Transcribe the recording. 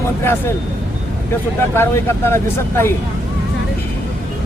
मंत्री असेल, ते सुद्धा कारवाई करताना दिसत नाही.